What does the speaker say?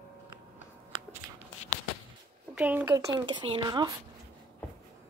I'm going to go take the fan off.